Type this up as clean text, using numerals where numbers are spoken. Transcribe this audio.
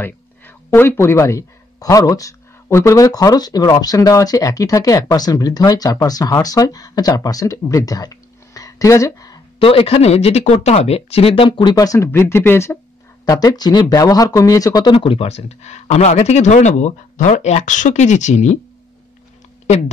ওই পরিবারে খরচ, এবার অপশন দেওয়া আছে একই থাকে, 1% বৃদ্ধি হয়, 4% হ্রাস হয়, আর 4% বৃদ্ধি হয়। ঠিক আছে, তো এখানে যেটি করতে হবে, চিনির দাম 20% বৃদ্ধি পেয়েছে, তাতে চিনির ব্যবহার কমিয়েছে কত না 20%। আমরা আগে থেকে ধরে নেব, ধরো 100 কেজি চিনি এর